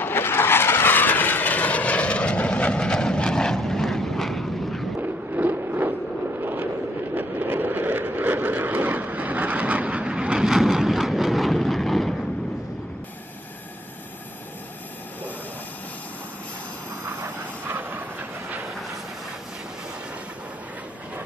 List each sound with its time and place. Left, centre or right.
0.0 s vehicle: left
0.9 s vehicle: left; by 4.8 s centre
5.0 s a sound: right
7.2 s vehicle: right; by 12.2 s centre
17.0 s vehicle: right